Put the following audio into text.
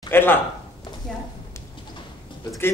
Edla. Ja. Het kind.